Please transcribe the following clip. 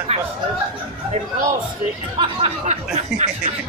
They passed it.